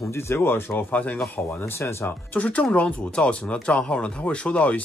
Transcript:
统计结果的时候，发现一个好玩的现象，就是正装组造型的账号呢，它会收到一。